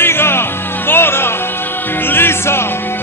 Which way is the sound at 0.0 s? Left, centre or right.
Left.